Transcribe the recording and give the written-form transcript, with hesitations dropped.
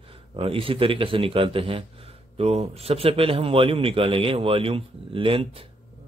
इसी तरीके से निकालते हैं। तो सबसे पहले हम वॉल्यूम निकालेंगे, वॉल्यूम लेंथ।